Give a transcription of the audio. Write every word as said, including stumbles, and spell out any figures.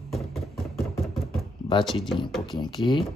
Batidinha um pouquinho aqui.